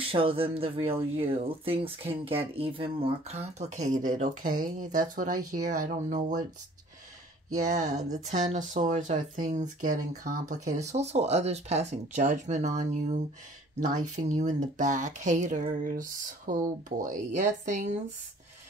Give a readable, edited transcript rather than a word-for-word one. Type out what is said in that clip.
Show them the real you. Things can get even more complicated, okay? That's what I hear. I don't know what's... Yeah, the Ten of Swords are things getting complicated. It's also others passing judgment on you, knifing you in the back, haters. Oh boy. Yeah, things.